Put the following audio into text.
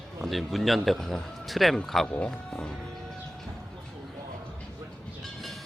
완전히 문연대 가서 트램 가고.